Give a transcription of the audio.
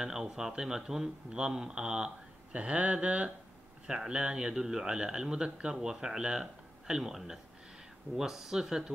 أو فاطمة ظمآ، فهذا فعلان يدل على المذكر وفعل المؤنث. والصفة.